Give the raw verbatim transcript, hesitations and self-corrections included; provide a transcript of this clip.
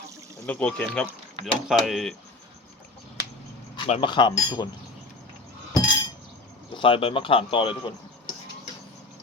ไม่ต้องกลัวเค็มครับ เดี๋ยวต้องใส่ ใบมะขามอีกทุกคน จะใส่ใบมะขามต่อเลยทุกคน